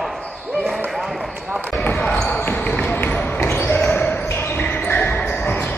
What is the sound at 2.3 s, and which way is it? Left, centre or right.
Basketball bounce, left.